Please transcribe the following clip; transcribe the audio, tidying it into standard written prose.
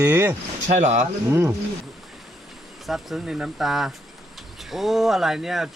ใช่เหรอ ซาบซึ้งในน้ำตา โอ้ อะไรเนี่ย